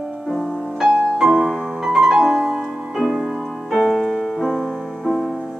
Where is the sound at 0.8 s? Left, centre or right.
Centre.